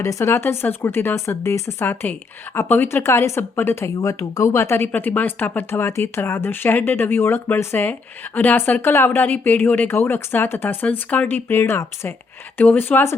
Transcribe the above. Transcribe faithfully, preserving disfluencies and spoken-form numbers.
અને સનાતન સંસ્કૃતિના સંદેશ સાથે આ પવિત્ર કાર્ય સંપન્ન થયું હતું. ગૌમાતાની પ્રતિમા સ્થાપન થવાથી થરાદ શહેરને નવી ઓળખ મળશે અને આ સર્કલ આવનારી પેઢીઓને ગૌરક્ષા તથા સંસ્કારની પ્રેરણા આપશે તેવો વિશ્વાસ.